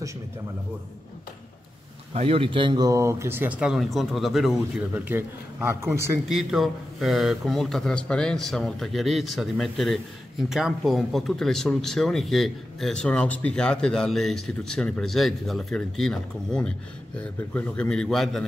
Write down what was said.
Ci mettiamo al lavoro. Ma io ritengo che sia stato un incontro davvero utile perché ha consentito con molta trasparenza, molta chiarezza di mettere in campo un po' tutte le soluzioni che sono auspicate dalle istituzioni presenti, dalla Fiorentina al Comune, per quello che mi riguarda.